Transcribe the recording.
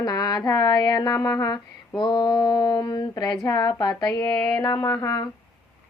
నాథాయ నమః. ఓం ప్రజాపతయే నమః.